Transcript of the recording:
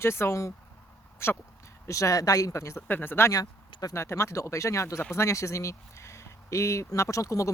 Są w szoku, że daję im pewne zadania, czy pewne tematy do obejrzenia, do zapoznania się z nimi. I na początku mogą